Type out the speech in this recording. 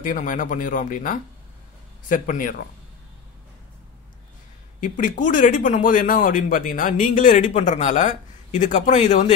நம்ம என்ன பண்ணிடுறோம் அப்படின்னா செட் பண்ணிடுறோம். இப்படி கூடு ரெடி பண்ணும்போது என்ன ஆகும் அப்படின்னு பார்த்தீங்கன்னா, நீங்களே ரெடி பண்ணுறனால இதுக்கப்புறம் இதை வந்து